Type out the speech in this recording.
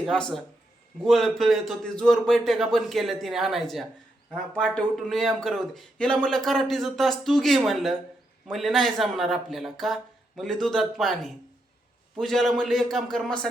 असं गोळ फिळत होते, जोर बैठका बंद केल्या तिने आणायच्या. हा, पाटे उठून व्यायाम करत होते. हिला म्हणलं कराटेचा तास तू घे म्हणलं, म्हणले नाही जमणार आपल्याला. का म्हणले दुधात पाणी. पूजाला म्हणलं एक काम कर, मसाले.